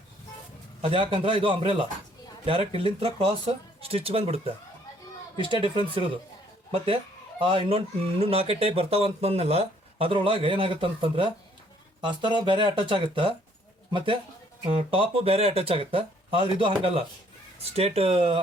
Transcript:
ಅದು ಯಾಕಂದ್ರೆ ಇದು ಅಂಬ್ರೆಲ್ಲ, ಡೈರೆಕ್ಟ್ ಇಲ್ಲಿಂದ ಕ್ರಾಸ್ ಸ್ಟಿಚ್ ಬಂದ್ಬಿಡುತ್ತೆ. ಇಷ್ಟೇ ಡಿಫ್ರೆನ್ಸ್ ಇರೋದು. ಮತ್ತು ಆ ಇನ್ನೂ ನಾಲ್ಕೈದು ಟೈಪ್ ಬರ್ತಾವ ಅಂತಂದ್ನಲ್ಲ, ಅದ್ರೊಳಗೆ ಏನಾಗುತ್ತೆ ಅಂತಂದ್ರೆ ಅಸ್ತರ ಬೇರೆ ಅಟ್ಯಾಚ್ ಆಗುತ್ತೆ ಮತ್ತು ಟಾಪು ಬೇರೆ ಅಟ್ಯಾಚ್ ಆಗುತ್ತೆ. ಆದ್ರೆ ಇದು ಹಂಗಲ್ಲ, ಸ್ಟೇಟ್.